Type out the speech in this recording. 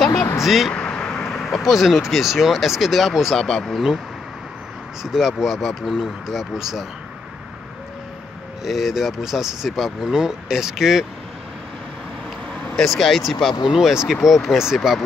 Sa m ap di, m ap poze nou kesyon, èske drapo sa pa pou nou? Si drapo a pa pou nou, drapo sa. E drapo sa, si se pa pou nou, èske Ayiti pa pou nou? Èske Pòtoprens se pa pou